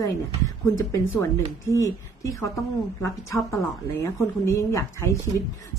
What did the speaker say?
อยๆเนี่ย คุณจะเป็นส่วนหนึ่งที่เขาต้องรับผิดชอบตลอดเลยนะคนคนนี้ยังอยากใช้ชีวิต